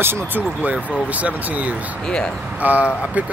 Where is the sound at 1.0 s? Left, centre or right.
Right.